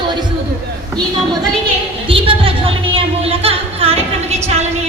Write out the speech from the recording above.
ತೋರಿಸುವುದು. ಈಗ ಮೊದಲಿಗೆ ದೀಪ ಪ್ರಜ್ವಲನೆಯ ಮೂಲಕ ಕಾರ್ಯಕ್ರಮಕ್ಕೆ ಚಾಲನೆ.